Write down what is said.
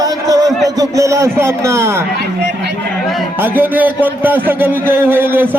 वाजता झुकलेला सामना. अजून हे कोणता संघ विजयी होईल हे.